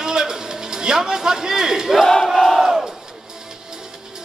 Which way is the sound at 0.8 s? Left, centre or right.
Right.